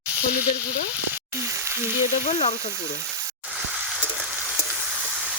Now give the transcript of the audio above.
হলুদের গুঁড়ো, দিয়ে দেবো লঙ্কা গুঁড়ো।